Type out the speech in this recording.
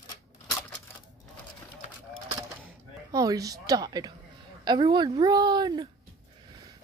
Oh, he just died. Everyone run!